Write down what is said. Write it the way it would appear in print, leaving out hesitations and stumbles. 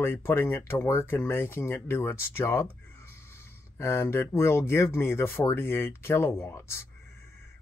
Putting it to work and making it do its job. And it will give me the 48 kilowatts.